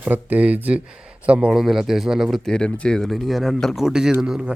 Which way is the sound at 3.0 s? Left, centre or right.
Centre.